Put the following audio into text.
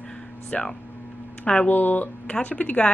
So I will catch up with you guys.